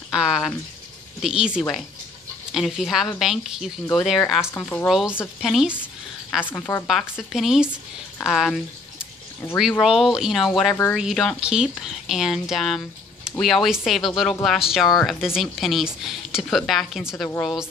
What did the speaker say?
The easy way. And if you have a bank, you can go there, ask them for rolls of pennies, ask them for a box of pennies, re-roll, you know, whatever you don't keep. And we always save a little glass jar of the zinc pennies to put back into the rolls.